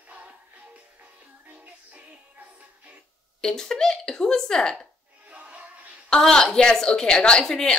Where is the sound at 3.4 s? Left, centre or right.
Centre.